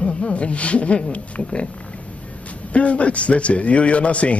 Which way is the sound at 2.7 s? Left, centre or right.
Left.